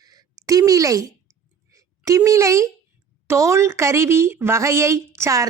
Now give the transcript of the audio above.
திமிலை. திமிலை தோல் கருவி வகையைச் சார்ந்த.